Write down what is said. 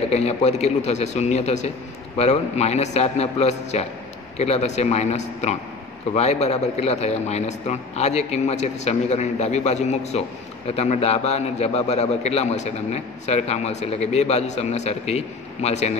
કે અહીંયા પદ કેટલું થશે? શૂન્ય થશે, બરાબર? -7ને +4 કેટલા થશે? -3. તો વાય બરાબર કેટલા થયા? -3. આ જે કિંમત છે તે સમીકરણની ડાબી બાજુ મૂકશો તો તમને ડાબા અને જબા બરાબર કેટલા મળશે? તમને સરખા મળશે, એટલે કે બે બાજુ તમને સરખી મળશે. અને